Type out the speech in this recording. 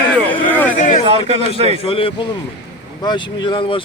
Arkadaşlar şöyle yapalım mı? Ben şimdi genel